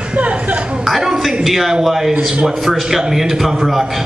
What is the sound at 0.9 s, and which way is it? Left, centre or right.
A man's voice, centre.